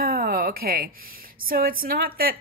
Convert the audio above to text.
Oh, okay. So it's not that